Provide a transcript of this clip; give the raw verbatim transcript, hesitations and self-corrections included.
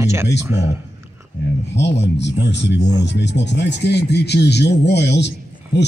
Matchup. Baseball and Holland's Varsity Royals baseball. Tonight's game features your Royals.